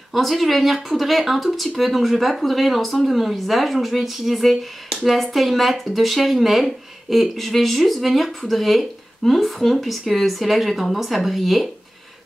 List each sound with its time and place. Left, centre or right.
0.1 s speech: centre